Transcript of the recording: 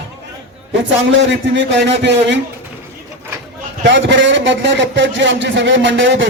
ही चांगल्या रीतीने करण्यात यावी. त्याचबरोबर मधल्या टप्प्यात जी आमची सगळी मंडळी.